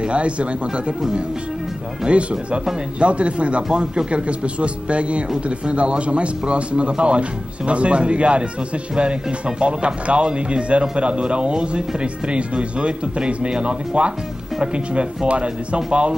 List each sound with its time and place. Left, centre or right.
0.1 s speech: right
2.1 s speech: right
9.6 s speech: right